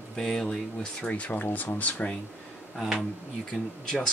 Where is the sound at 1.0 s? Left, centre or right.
Left.